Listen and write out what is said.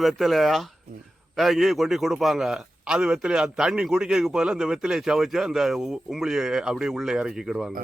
வெத்தலையா வாங்கி கொண்டு கொடுப்பாங்க. அது வெத்தலை, அது தண்ணி குடிக்கிறதுக்கு பதிலா அந்த வெத்தலையை சவைச்சு அந்த உம்பளியை அப்படியே உள்ளே இறக்கிக்கிடுவாங்க.